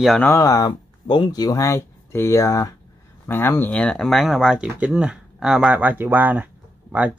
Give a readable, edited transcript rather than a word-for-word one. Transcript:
Giờ nó là 4,2 triệu thì màn ám nhẹ em bán là 3,9 triệu nè, 3,3 triệu nè, 3.